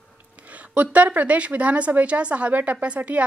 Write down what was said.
उत्तर प्रदेश विधानसभेच्या सहाव्या टप्प्यासाठी.